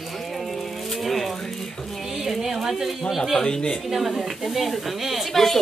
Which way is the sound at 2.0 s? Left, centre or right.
Centre.